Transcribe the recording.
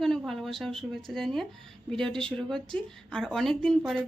অনেক ভালোবাসা ও শুভেচ্ছা জানিয়ে ভিডিওটি শুরু করছি। আর অনেক দিন পরে।